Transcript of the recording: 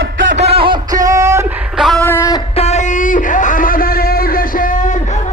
হত্যা করা হচ্ছে, কারণ একটাই, আমাদের এই দেশে।